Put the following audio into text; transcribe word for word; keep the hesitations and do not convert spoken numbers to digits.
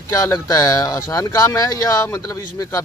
क्या लगता है, आसान काम है या मतलब इसमें काफी?